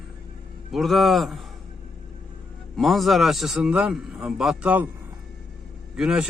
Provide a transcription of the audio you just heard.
Burada manzara açısından Battal güneş.